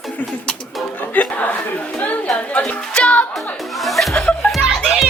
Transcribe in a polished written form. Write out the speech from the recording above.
짠!